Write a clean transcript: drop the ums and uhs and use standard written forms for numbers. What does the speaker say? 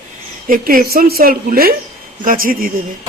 একটু Epsom salt গুলে গাছে দিয়ে দেবে।